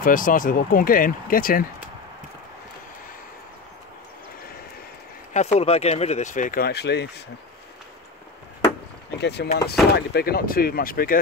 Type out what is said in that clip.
First started, I thought, go on, get in, get in. I thought about getting rid of this vehicle actually and getting one slightly bigger, not too much bigger.